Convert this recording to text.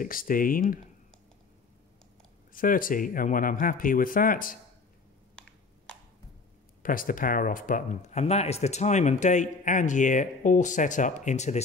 16:30, and when I'm happy with that, press the power off button. And that is the time and date and year all set up into this.